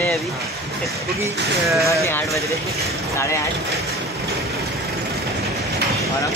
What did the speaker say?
अभी क्योंकि 8 बज रहे, 8:30 और हम।